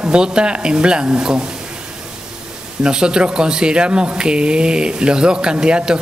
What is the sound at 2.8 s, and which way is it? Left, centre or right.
Speech, centre.